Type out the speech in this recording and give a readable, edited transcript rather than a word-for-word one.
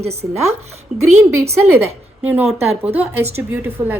ಇಲ್ಲ, ಗ್ರೀನ್ ಬೀಡ್ಸಲ್ಲಿ ಇದೆ. ನೀವು ನೋಡ್ತಾ ಇರ್ಬೋದು ಎಷ್ಟು ಬ್ಯೂಟಿಫುಲ್.